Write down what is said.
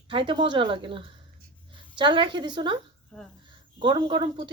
খাইতে মজা লাগে না। চাল রেখে দিছো না? হ্যাঁ। গরম গরম।